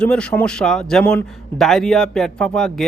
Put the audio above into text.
হজমের সমস্যা যেমন ডায়রিয়া, পেট ফাঁপা,